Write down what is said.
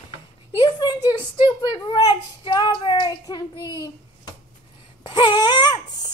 You think your stupid red strawberry can be pants?